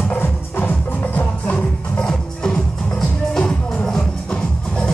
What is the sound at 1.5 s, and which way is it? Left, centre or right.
Music, centre.